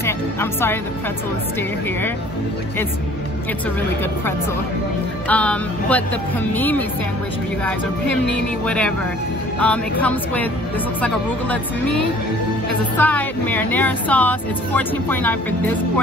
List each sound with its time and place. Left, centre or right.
0.0 s speech: centre
5.3 s speech: centre
8.6 s speech: centre
12.9 s speech: centre